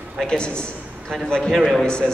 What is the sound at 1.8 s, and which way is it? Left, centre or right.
Speech, centre.